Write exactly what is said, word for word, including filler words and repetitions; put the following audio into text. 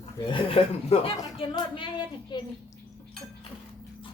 เค็ม แม่มากินรสแม่เฮ็ดให้กิน